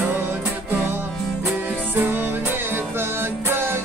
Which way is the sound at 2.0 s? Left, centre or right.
Right.